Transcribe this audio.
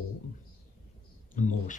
Mus.